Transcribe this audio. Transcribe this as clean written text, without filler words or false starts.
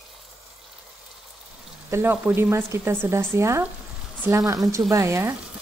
Telur podimas kita sudah siap. Selamat mencuba ya.